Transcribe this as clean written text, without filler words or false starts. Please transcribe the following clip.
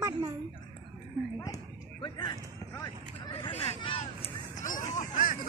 បាត់នៅ។